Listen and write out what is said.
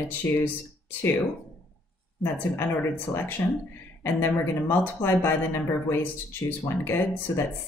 Choose 2. That's an unordered selection. And then we're going to multiply by the number of ways to choose one good. So that's